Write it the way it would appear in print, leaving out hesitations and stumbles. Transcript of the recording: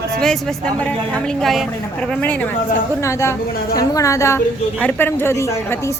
சிவ சிவ சிதம்பர ராமலிங்காய பரபிரம்மணே நம. சத்குருநாதா சண்முகநாதா அருட்பெரும் ஜோதி அகத்தீச.